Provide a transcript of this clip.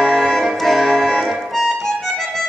(no speech)